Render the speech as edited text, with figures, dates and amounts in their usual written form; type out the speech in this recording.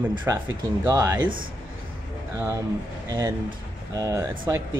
Trafficking guys, and it's like